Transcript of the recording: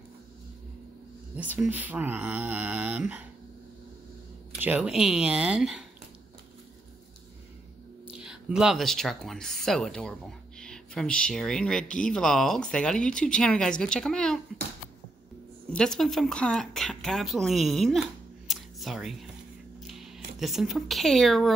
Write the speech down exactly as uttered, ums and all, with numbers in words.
This one from Joanne. Love this truck one. So adorable. From Sherry and Ricky Vlogs. They got a YouTube channel, you guys. Go check them out. This one from Kathleen. Sorry. This one from Carol.